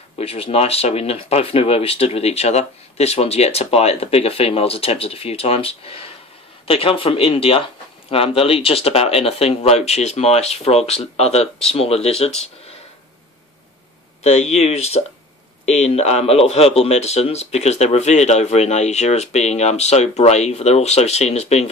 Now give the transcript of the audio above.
which was nice, so we both knew where we stood with each other. This one's yet to bite. The bigger female's attempted a few times. They come from India. They'll eat just about anything: roaches, mice, frogs, other smaller lizards. They're used in a lot of herbal medicines because they're revered over in Asia as being so brave. They're also seen as being